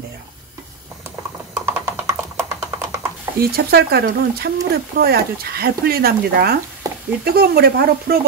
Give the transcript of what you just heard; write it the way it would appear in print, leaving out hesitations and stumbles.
이 찹쌀가루는 찬물에 풀어야 아주 잘 풀린답니다. 이 뜨거운 물에 바로 풀어버리면.